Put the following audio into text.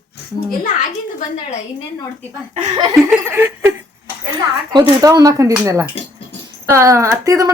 ಎಲ್ಲ ಆಗಿಂದ ಬಂದಾಳ, ಇನ್ನೇನ್ ನೋಡ್ತೀವ ಎಲ್ಲ. ಮತ್ತು ಊಟ ಉಣ್ಣಾಕಂದಿದ್ನಲ್ಲ ಅತ್ತಿದು.